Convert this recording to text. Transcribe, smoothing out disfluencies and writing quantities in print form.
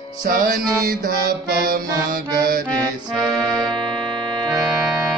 सा नि ध प म ग रे सा।